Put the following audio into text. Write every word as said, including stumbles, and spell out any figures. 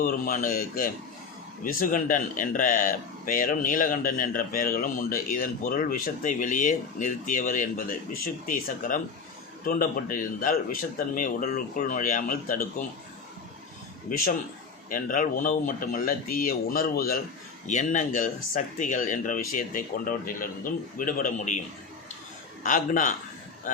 சிவபெருமானுக்கு விசுகண்டன் என்ற பெயரும் நீலகண்டன் என்ற பெயர்களும் உண்டு. இதன் பொருள் விஷத்தை வெளியே நிறுத்தியவர் என்பது. விசுக்தி சக்கரம் தூண்டப்பட்டிருந்தால் விஷத்தன்மை உடலுக்குள் நுழையாமல் தடுக்கும். விஷம் என்றால் உணவு மட்டுமல்ல, தீய உணர்வுகள், எண்ணங்கள், சக்திகள் என்ற விஷயத்தை கொண்டவற்றிலிருந்தும் விடுபட முடியும். ஆக்னா.